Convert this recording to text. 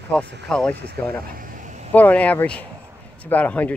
Cost of college has gone up. But on average, it's about 100.